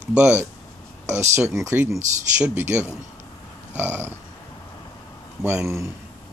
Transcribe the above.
But a certain credence should be given when